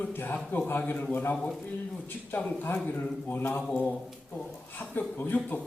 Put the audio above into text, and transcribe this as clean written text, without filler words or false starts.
대학교 가기를 원하고 일류 직장 가기를 원하고 또 학교 교육도.